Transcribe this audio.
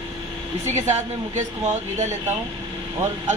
इसी के साथ मैं मुकेश कुमावत विदा लेता हूँ और।